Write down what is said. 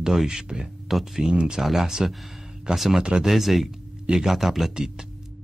12. Tot ființa aleasă, ca să mă trădeze, e gata plătit.